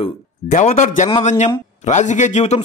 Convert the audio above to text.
దేవధర్ జన్మధన్యం, రాజకీయ జీవితం.